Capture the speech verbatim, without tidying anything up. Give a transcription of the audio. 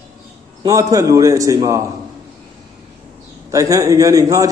ငှားထွက်လိုတဲ့အချိန်မှာတိုက်ခန်းအိမ်ခန်းတွေငှား။